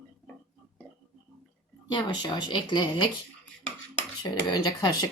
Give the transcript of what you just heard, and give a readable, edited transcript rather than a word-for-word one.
Yavaş yavaş ekleyerek şöyle bir önce karışık.